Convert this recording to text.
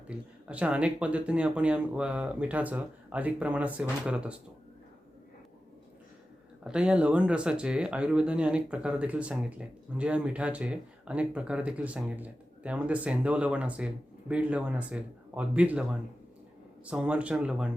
अशा अनेक पद्धतीने आपण या मिठाचं अधिक प्रमाणात सेवन करत असतो. आता या लवण रसाचे आयुर्वेदाने अनेक प्रकार देखील सांगितले आहेत, म्हणजे या मिठाचे अनेक प्रकार देखील सांगितले आहेत. त्यामध्ये सेंधव लवण असेल, बीड लवण असेल, औद्भिद लवण, संवर्षण लवण.